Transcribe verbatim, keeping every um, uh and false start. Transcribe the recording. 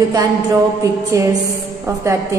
You can draw pictures of that thing.